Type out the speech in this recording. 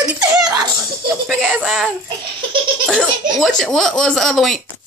Get the hell out of your big ass eyes. What was the other one?